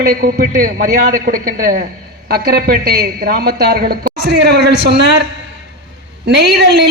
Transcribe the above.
கூப்பிட்டு மரியாதை கொடுக்கின்ற அக்கரைப்பேட்டை கிராமத்தார்களுக்கும் ஆசிரியர் அவர்கள் சொன்னார், நெய்தல்.